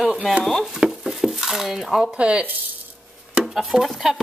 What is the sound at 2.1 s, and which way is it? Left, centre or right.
Speech, centre.